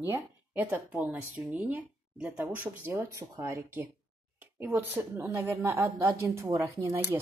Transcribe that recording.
Этот полностью Нине, для того, чтобы сделать сухарики. И вот, ну, наверное, один творог не наест.